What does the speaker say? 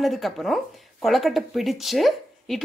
அதுக்கப்புறம் கொழுக்கட்டை பிடிச்சு இட்லி.